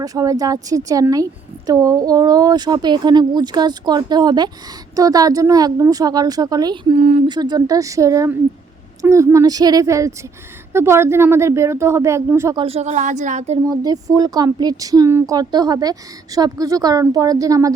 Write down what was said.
সবাই যাচ্ছি চেন্নাই। তো ওরও সব এখানে গুছগাছ করতে হবে, তো তার জন্য একদম সকাল সকালেই বিসর্জনটা সেরে ফেলছে। তো পরের দিন আমাদের বেরোতে হবে একদম সকাল সকাল। আজ রাতের মধ্যে ফুল কমপ্লিট করতে হবে সব কিছু, কারণ পরের দিন আমাদের।